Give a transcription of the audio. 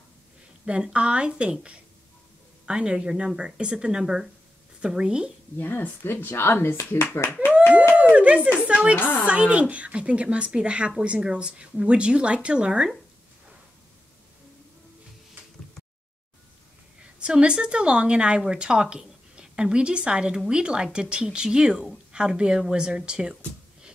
Then I think I know your number. Is it the number 3? Yes, good job, Miss Cooper. Woo, this is so exciting. I think it must be the Hat Boys and Girls. Would you like to learn? So Mrs. DeLong and I were talking, and we decided we'd like to teach you how to be a wizard too.